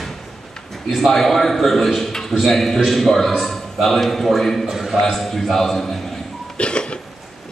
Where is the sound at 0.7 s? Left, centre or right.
Centre.